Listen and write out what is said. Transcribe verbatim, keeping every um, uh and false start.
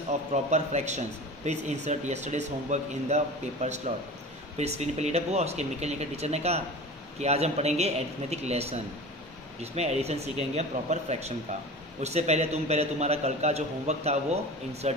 Of proper fractions. Please insert yesterday's homework in the paper slot. फिर screen पर lit up हुआ, उसके mechanical teacher ने कहा कि आज हम पढ़ेंगे एरिथमेटिक लेसन, जिसमें एडिशन सीखेंगे हम प्रॉपर फ्रैक्शन का। उससे पहले तुम पहले तुम्हारा कल का जो होमवर्क था वो इंसर्ट।